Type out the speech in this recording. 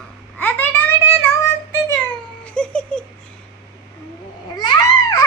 ಬೇಡ ಬೇಡ, ನೋವಾಗ್ತಿದೆ.